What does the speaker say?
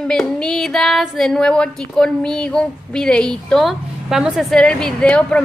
Bienvenidas de nuevo aquí conmigo, un videíto. Vamos a hacer el video.